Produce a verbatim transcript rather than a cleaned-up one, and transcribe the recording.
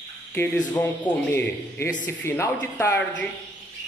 Que eles vão comer esse final de tarde.